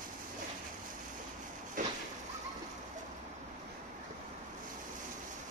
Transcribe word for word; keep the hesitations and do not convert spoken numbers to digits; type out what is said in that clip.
(no speech)